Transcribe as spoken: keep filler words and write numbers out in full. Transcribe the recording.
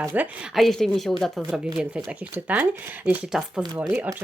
Razy. A jeśli mi się uda, to zrobię więcej takich czytań, jeśli czas pozwoli, oczywiście.